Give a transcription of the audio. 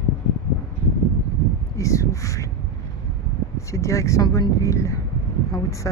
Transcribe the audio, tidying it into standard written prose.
Il souffle. C'est direction Bonneville, en Haute-Savoie.